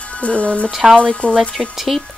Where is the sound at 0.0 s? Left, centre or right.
Left.